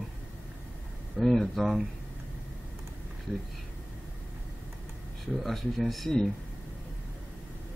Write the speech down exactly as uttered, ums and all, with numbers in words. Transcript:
When you're done, click. So as you can see.